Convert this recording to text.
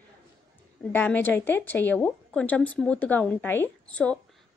Damage అయితే చెయ్యవు, కొంచెం స్మూత్గా ఉంటాయి. సో.